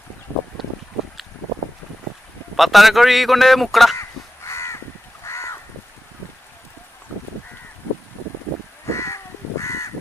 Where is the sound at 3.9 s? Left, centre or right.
Left.